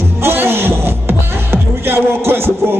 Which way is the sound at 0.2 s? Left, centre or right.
Right.